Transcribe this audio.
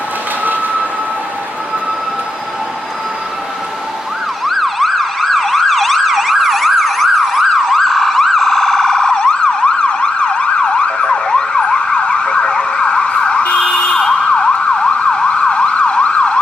(no speech)